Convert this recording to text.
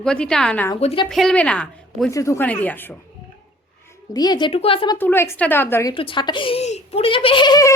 গদিটা না, গদিটা ফেলবে না, গদিটা দোকানে দিয়ে আসো। দিয়ে যেটুকু আছে আমার তুলো এক্সট্রা দেওয়ার দরকার, একটু ছাটা পড়ে যাবে।